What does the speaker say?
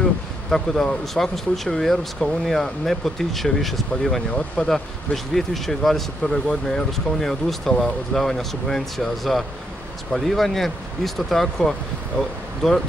Tako da u svakom slučaju Europska unija ne potiče više spaljivanje otpada. Već 2021. godine Europska unija je odustala od davanja subvencija za spaljivanje. Isto tako,